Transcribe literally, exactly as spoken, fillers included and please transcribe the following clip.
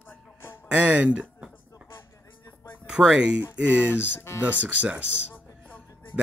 And Prey is the success.